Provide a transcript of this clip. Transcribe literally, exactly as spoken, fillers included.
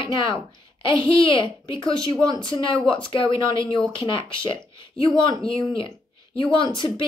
Now are here because you want to know what's going on in your connection. You want union. You want to be.